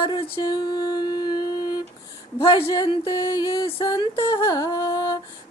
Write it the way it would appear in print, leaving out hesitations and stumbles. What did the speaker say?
రుచిం భజంతే యే సంతః.